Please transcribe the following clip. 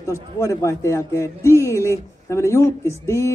Tuosta vuodenvaihteen jälkeen diili, tämmönen julkisdiili.